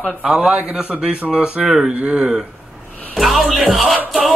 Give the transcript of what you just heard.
I like it. It's a decent little series, yeah.